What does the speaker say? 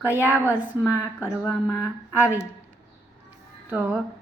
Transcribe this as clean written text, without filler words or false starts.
કયા વર્ષમાં કરવામાં આવી? તો